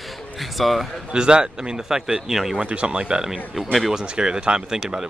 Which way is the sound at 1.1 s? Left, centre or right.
Right.